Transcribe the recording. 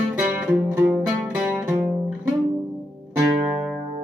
(no speech)